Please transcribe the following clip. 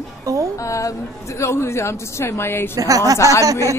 Oh, I'm just showing my age now, aren't I? I'm really